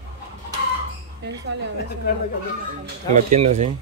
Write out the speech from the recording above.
Él sale a veces a la tienda, sí.